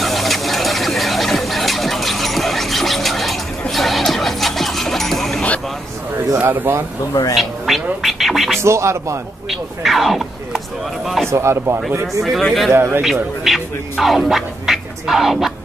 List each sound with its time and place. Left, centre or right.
0.0 s a sound: centre
3.7 s music: centre
6.3 s a sound: right
7.3 s a sound: centre
8.0 s music: centre
8.6 s speech: right
9.5 s speech: centre
11.2 s speech: right
12.2 s speech: centre
12.7 s speech: right
13.0 s speech: centre